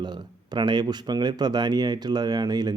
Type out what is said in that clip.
പ്രണയപുഷ്പങ്ങളിൽ പ്രധാനിയായിട്ടുള്ളവയാണ്.